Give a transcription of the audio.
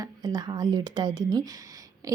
ಎಲ್ಲ ಹಾಲಿಡ್ತಾ ಇದ್ದೀನಿ.